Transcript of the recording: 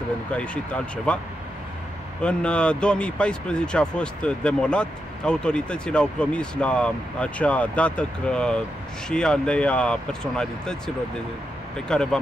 Pentru că a ieșit altceva. În 2014 a fost demolat. Autoritățile au promis la acea dată că și aleea personalităților pe care v-am